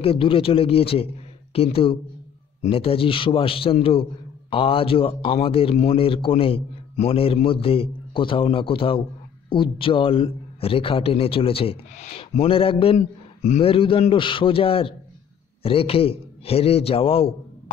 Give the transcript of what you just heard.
দূরে চলে গিয়েছে, কিন্তু নেতাজি সুভাষচন্দ্র আজও আমাদের মনের কোণে, মনের মধ্যে কোথাও না কোথাও উজ্জ্বল রেখা টেনে চলেছে। মনে রাখবেন, মেরুদণ্ড সোজা রেখে হেরে যাওয়াও।